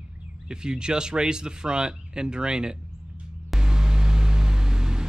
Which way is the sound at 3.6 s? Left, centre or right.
Centre.